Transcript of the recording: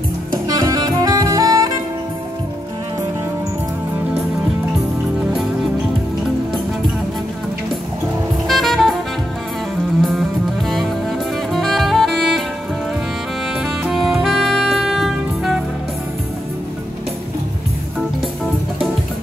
(no speech)